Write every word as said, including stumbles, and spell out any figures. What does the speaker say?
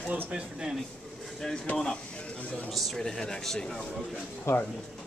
A little space for Danny. Danny's going up. I'm going just straight ahead, actually. Oh, okay. Pardon me.